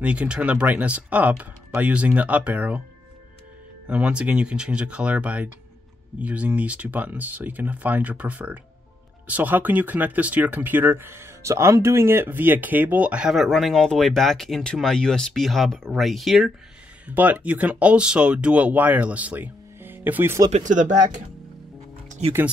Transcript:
And you can turn the brightness up by using the up arrow. And once again, you can change the color by using these two buttons, so you can find your preferred. So how can you connect this to your computer? So I'm doing it via cable. I have it running all the way back into my USB hub right here, but you can also do it wirelessly. If we flip it to the back, you can